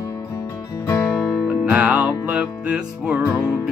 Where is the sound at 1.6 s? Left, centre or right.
Centre.